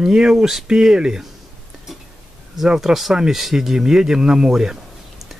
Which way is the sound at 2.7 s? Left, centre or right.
Centre.